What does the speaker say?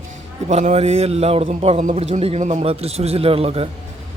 ഈ പറഞ്ഞ മാതിരി എല്ലായിടത്തും പടർന്ന് പിടിച്ചുകൊണ്ടിരിക്കണം നമ്മുടെ തൃശ്ശൂർ ജില്ലകളിലൊക്കെ.